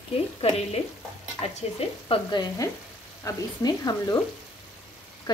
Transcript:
के करेले अच्छे से पक गए हैं। अब इसमें हम लोग।